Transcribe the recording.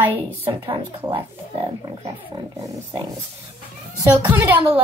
I sometimes collect the Minecraft Dungeons things. So comment down below.